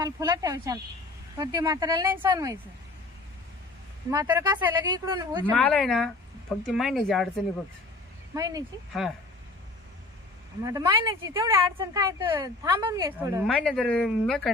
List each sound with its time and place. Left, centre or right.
0.0 s speech: centre
4.1 s speech: centre
5.5 s a woman's voice: centre
8.4 s speech: centre
8.9 s a woman's voice: centre
10.6 s speech: centre
13.4 s a woman's voice: centre